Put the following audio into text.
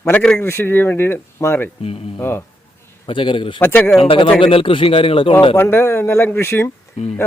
മലക്കറി കൃഷിക്ക് വേണ്ടി മാറി. പച്ചക്കറി കൃഷി. പണ്ടൊക്കെ നമുക്ക് നെൽകൃഷിയും കാര്യങ്ങളൊക്കെ ഉണ്ടായിരുന്നു. പണ്ട് നിലം കൃഷിയും.